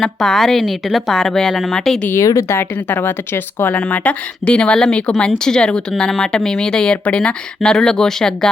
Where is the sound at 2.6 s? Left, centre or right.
Left.